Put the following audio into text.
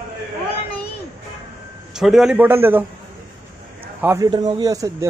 वो वाला नहीं, छोटी वाली बोतल दे दो, हाफ लीटर में होगी ऐसे।